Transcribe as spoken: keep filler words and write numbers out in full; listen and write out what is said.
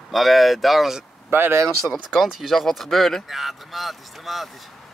Maar uh, daar is het beide hengels staan op de kant. Je zag wat er gebeurde. Ja, dramatisch, dramatisch.